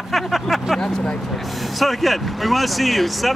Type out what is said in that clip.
That's what I told you. So again, we want to see you.